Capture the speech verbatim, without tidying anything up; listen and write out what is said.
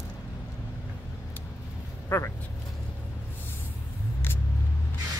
Perfect.